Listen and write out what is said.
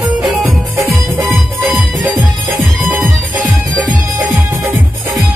(no speech)